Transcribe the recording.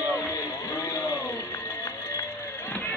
Freedom.